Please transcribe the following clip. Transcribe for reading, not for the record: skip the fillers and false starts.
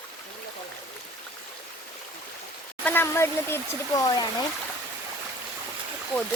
അപ്പൊ നമ്മ ഇവിടുന്ന് തിരിച്ചിട്ട് പോവുകയാണ്. കൊതു.